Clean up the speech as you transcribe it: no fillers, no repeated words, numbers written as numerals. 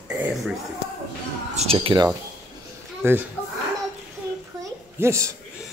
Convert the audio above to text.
Everything. Let's check it out. Yes.